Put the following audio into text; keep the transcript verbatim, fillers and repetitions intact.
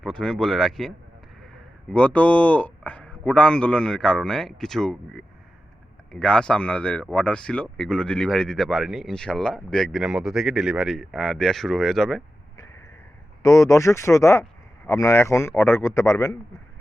প্রথমেই বলে রাখি, গত কোটা আন্দোলনের কারণে কিছু গাছ আপনাদের অর্ডার ছিল, এগুলো ডেলিভারি দিতে পারিনি। ইনশাল্লাহ দু একদিনের মধ্যে থেকে ডেলিভারি দেওয়া শুরু হয়ে যাবে। তো দর্শক শ্রোতা, আপনারা এখন অর্ডার করতে পারবেন।